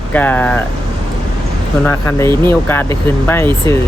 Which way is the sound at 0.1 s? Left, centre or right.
Centre.